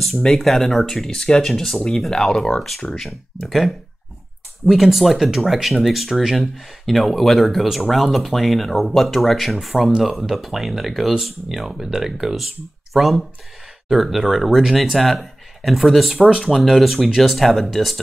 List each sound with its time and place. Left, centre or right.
0.0 s speech: centre